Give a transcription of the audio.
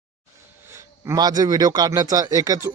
माझे व्हिडिओ काढण्याचा एकच.